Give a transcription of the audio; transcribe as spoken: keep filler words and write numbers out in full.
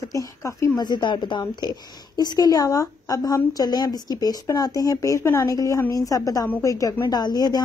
सकते हैं, काफ़ी मज़ेदार बादाम थे। इसके अलावा अब हम चलें, अब इसकी पेस्ट बनाते हैं। पेस्ट बनाने के लिए हमने इन सब बादामों को एक जग में डाल लिया।